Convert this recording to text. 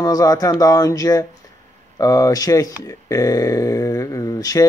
Zaten daha önce şey.